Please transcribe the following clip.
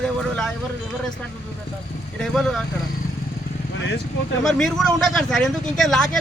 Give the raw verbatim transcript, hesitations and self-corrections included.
ఎవరు లా- ఎవరు ఎవరు రెస్పాన్సిబిలిటీ పెట్టాలి? ఇక్కడ ఎవరు అక్కడ? మరి మీరు కూడా ఉండకండి సార్. ఎందుకు ఇంకా లాకే.